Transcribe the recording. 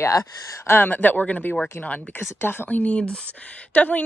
that we're going to be working on because it definitely needs